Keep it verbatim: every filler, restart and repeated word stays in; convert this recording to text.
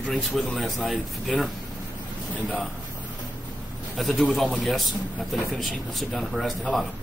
Drinks with them last night for dinner, and uh, as I do with all my guests, after they finish eating, I sit down and harass the hell out of them.